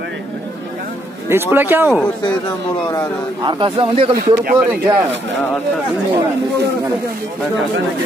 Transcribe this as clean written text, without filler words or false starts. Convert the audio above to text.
Nechi pul ekan u? Ko'rsangiz ham bo'laveradi. Orqasidan bunday qilib ko'rib ko'ring, Bilmayman desangiz, mana.